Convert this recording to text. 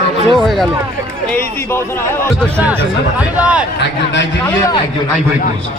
Throw হয়ে গেল। একজন নাইজেরিয়া, একজন আইভরি কোস্ট।